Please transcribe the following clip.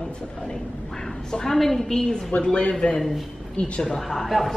Of honey. Wow. So how many bees would live in each of the hives? About